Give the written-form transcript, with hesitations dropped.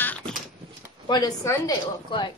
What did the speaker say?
What does Sunday look like?